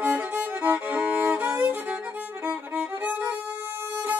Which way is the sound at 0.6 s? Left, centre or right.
Right.